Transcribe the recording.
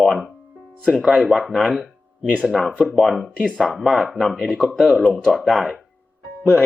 ร ซึ่งใกล้วัดนั้นมีสนามฟุตบอลที่สามารถนำเฮลิคอปเตอร์ลงจอดได้ เมื่อ